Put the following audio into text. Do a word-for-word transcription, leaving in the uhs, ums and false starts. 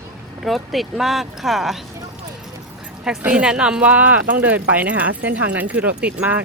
รถติดมากค่ะ แท็กซี่แนะนำว่าต้องเดินไปนะคะ เส้นทางนั้นคือรถติดมาก